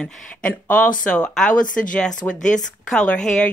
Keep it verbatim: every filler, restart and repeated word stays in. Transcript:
And also, I would suggest with this color hair,